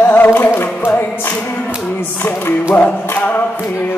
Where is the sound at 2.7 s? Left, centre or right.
Left.